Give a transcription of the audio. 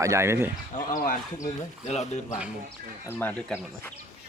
ใหญ่ไหมพี่ เอาหวานทุกมุมเลยเดี๋ยวเราเดินหวานมุมอันมาด้วยกันหมดไหม